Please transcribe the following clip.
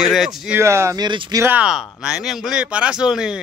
Mirage, iya, Mirage viral. Nah, ini yang beli Pak Rasul nih.